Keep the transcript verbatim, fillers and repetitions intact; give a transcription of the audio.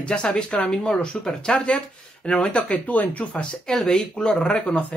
Ya sabéis que ahora mismo los superchargers, en el momento que tú enchufas el vehículo, reconoce.